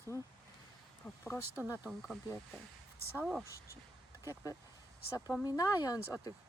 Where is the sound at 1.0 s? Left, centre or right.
Left.